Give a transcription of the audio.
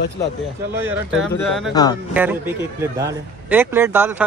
चलाते हैं। चलो यार, टाइम जाया ना। हाँ, कह रहे एक प्लेट दाल है। एक प्लेट दाल।